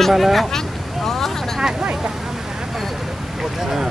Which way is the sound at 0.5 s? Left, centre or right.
Centre.